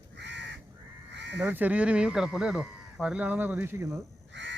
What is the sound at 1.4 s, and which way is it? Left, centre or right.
Speech, right.